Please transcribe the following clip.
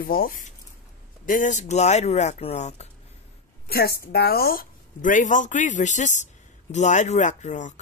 Evolve. This is Glide Ragnarok. Test battle, Brave Valkyrie versus Glide Ragnarok.